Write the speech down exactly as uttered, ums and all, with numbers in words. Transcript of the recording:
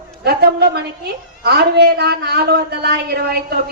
గతంలో మనకి ఆరు వేల నాలుగు వందల ఇరవై తొమ్మిది.